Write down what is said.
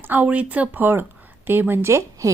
आवळीचं फळ ते म्हणजे हे.